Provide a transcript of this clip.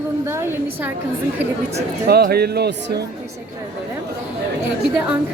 Yolunda yeni şarkımızın klibi çıktı. Aa, hayırlı olsun. Teşekkür ederim. Bir de Ankara.